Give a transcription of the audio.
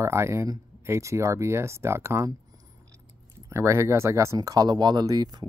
GreenHerbs.com. And right here, guys, I got some Kalawala leaf.